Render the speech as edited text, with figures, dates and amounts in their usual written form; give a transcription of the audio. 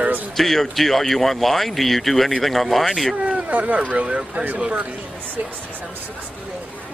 Are you online? Do you do anything online? Not really. I'm pretty I was in low key. Berkeley in the 60s. I'm 68.